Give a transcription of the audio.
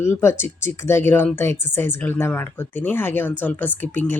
ಚಿಕ್ಕ ಚಿಕ್ಕದಾಗಿರೋವಂಥ ಎಕ್ಸಸೈಸ್ಗಳನ್ನ ಮಾಡ್ಕೋತೀನಿ. ಹಾಗೆ ಒಂದು ಸ್ವಲ್ಪ ಸ್ಕಿಪ್ಪಿಂಗ್.